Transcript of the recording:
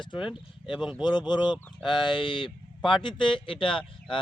Restaurant এবং বড় বড় এই পার্টিতে এটা।